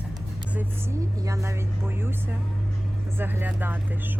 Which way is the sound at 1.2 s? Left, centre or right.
Centre.